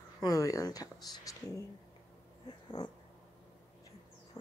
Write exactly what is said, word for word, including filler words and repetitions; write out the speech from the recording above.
Wait, wait, let me count. sixteen. Oh.